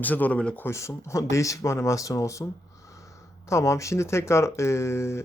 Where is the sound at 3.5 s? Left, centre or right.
Left.